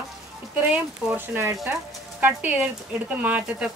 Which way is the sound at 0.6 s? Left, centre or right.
Right.